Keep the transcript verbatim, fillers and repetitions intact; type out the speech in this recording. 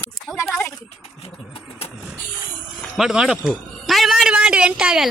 ಮಾಡು ಮಾಡಪ್ಪು. ಮಾಡು ಮಾಡು ಮಾಡು, ಎಂತಾಗಲ್ಲ.